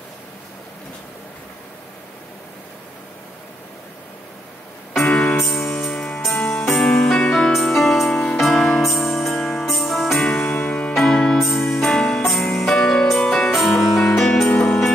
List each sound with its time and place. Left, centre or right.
5.0 s music: left
5.4 s music: centre
5.9 s music: left
6.8 s music: centre
7.5 s music: centre
10.2 s music: centre
11.0 s music: centre
14.5 s music: left